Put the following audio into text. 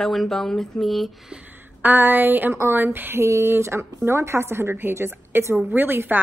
And Bone with me. I am on page, no, I'm past 100 pages. It's really fast.